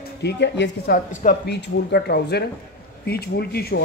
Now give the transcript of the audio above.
ठीक है। ये इसके साथ इसका पीच वूल का ट्राउज़र है, पीच वूल की।